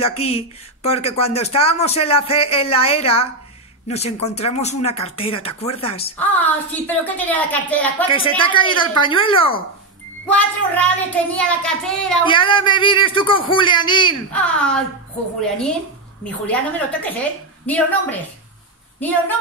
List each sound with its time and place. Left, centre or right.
0.0 s speech: centre
6.1 s a child's voice: centre
8.1 s a man's voice: centre
10.3 s a child's voice: centre
12.3 s a man's voice: centre
14.3 s a child's voice: centre
16.4 s a child's voice: centre